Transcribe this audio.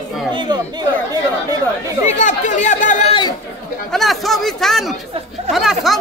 Big up, big up, big up, big up, big up. Big up to Labourite. And that's how we stand. And that's how.